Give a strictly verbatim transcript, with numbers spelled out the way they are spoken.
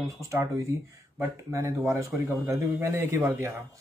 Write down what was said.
उसको स्टार्ट हुई थी, बट मैंने दोबारा इसको रिकवर कर दिया क्योंकि मैंने एक ही बार दिया था।